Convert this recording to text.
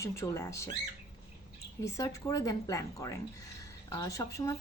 চলে আসে। রিসার্চ করে দেন প্ল্যান করেন। সবসময়।